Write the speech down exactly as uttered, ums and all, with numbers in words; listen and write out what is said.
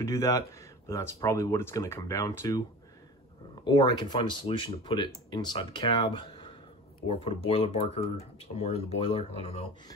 Do that, but that's probably what it's gonna come down to. Or I can find a solution to put it inside the cab or put a boiler barker somewhere in the boiler. I don't know.